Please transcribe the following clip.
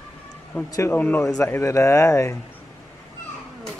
Hôm trước ông nội dạy rồi đấy.